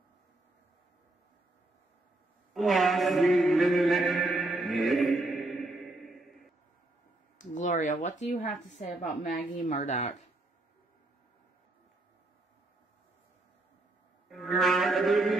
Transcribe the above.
Gloria, what do you have to say about Maggie Murdoch?